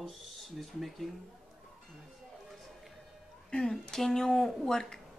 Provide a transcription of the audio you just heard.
This making. Can you work?